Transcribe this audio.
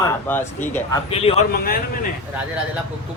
बस ठीक आहे. आपके लिए और मंगाया ना मैंने. राधे राधेला खूप खूप.